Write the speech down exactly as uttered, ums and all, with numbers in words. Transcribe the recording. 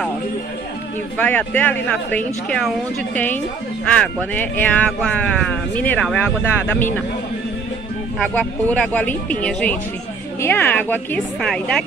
Ó, e vai até ali na frente, que é onde tem água, né? É água mineral, é água da, da mina. Água pura, água limpinha, gente. E a água que sai daqui.